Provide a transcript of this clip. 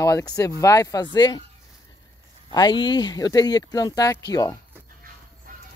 Na hora que você vai fazer, aí eu teria que plantar aqui, ó.